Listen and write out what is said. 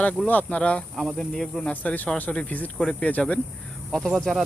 চারাগুলো আপনারা আমাদের নিয়োগ্রো নার্সারি সরাসরি ভিজিট করে পেয়ে যাবেন, অথবা যারা